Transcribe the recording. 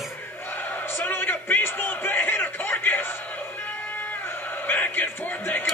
Sounded like a baseball bat hit a carcass. Back and forth they go.